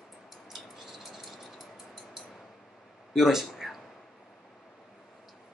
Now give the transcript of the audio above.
이런 식으로요.